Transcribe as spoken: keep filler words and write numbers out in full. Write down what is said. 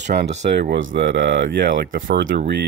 Trying to say was that, uh, yeah, like the further we